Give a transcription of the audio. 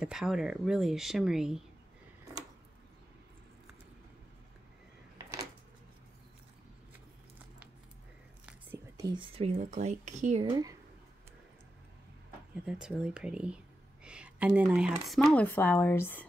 The powder, it really is shimmery. Let's see what these three look like here. Yeah, that's really pretty. And then I have smaller flowers.